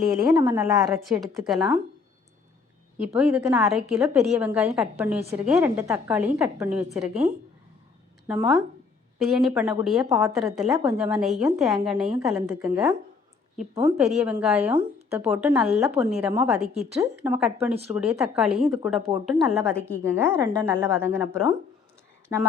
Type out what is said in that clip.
நம்ம நல்லா அரைச்சி எடுத்துக்கலாம். இப்போ இதுக்கு நான் 1/2 கிலோ பெரிய வெங்காயம் கட் பண்ணி வச்சுருக்கேன். 2 தக்காளியும் கட் பண்ணி வச்சுருக்கேன். நம்ம பிரியாணி பண்ணக்கூடிய பாத்திரத்தில் கொஞ்சமாக நெய்யும் தேங்காய் எண்ணெயும் கலந்துக்குங்க. இப்போ பெரிய வெங்காயம் இதை போட்டு நல்லா பொன்னிறமாக வதக்கிட்டு நம்ம கட் பண்ணி வச்சுருக்கூடிய தக்காளியும் இது கூட போட்டு நல்லா வதக்கிக்கோங்க. ரெண்டும் நல்லா வதங்கின அப்புறம் நம்ம